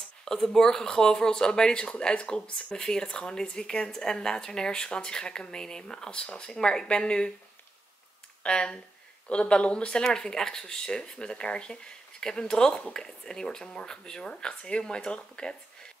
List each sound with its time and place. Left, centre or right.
0.2 s speech: centre
8.5 s speech: centre